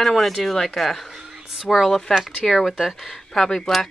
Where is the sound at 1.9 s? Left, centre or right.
Centre.